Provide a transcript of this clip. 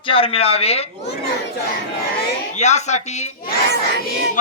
उपचार मिळावे यासाठी.